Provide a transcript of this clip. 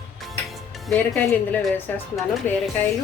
బీరకాయలు ఇందులో వేసేస్తున్నాను. బీరకాయలు,